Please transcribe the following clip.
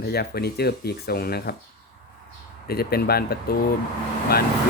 ธยาเฟอร์นิเจอร์ปีกส่งนะครับ หรือจะเป็นบานประตูบาน